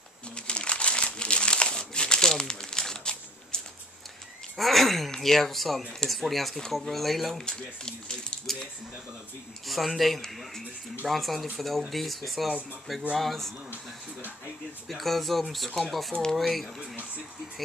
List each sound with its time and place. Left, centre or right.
0.5 s crumpling: left
4.6 s speech: centre
7.4 s speech: centre
9.7 s speech: centre
14.9 s speech: centre